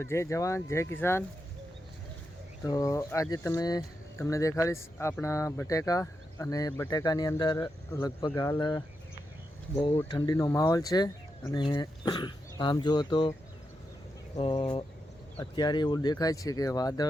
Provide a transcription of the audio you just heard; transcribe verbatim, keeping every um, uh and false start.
જય જવાન, જય કિસાન. તો આજે તમે તમને દેખાડીશ આપણા બટેકા, અને બટેકાની અંદર લગભગ હાલ બહુ ઠંડીનો માહોલ છે અને આમ જુઓ તો અત્યારે એવું દેખાય છે કે વાદળ.